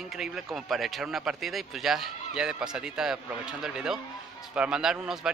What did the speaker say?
Increíble como para echar una partida. Y pues ya de pasadita, aprovechando el video, pues para mandar unos varios.